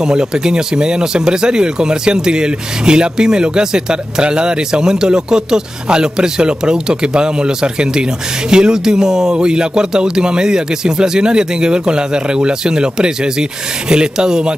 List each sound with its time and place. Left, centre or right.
0.0 s speech: centre